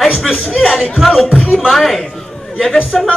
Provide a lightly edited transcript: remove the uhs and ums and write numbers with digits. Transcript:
Hey, je me souviens à l'école, au primaire, il y avait seulement